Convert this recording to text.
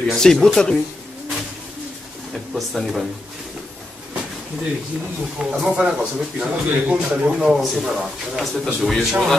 Sì, butta tu. E poi stanno i panini. Ma fai una cosa, Peppino, alla fine contali uno sopra l'altro. Aspetta su, io ci vado.